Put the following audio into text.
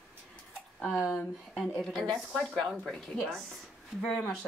And evidence. And that's quite groundbreaking, yes, right? Very much so.